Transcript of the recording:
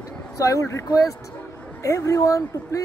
So I will request everyone to please.